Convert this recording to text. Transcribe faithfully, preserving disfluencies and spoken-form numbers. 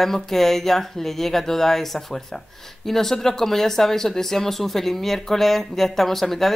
Sabemos que a ella le llega toda esa fuerza. Y nosotros, como ya sabéis, os deseamos un feliz miércoles. Ya estamos a mitad de